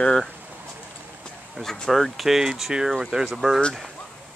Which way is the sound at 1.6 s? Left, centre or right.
Centre.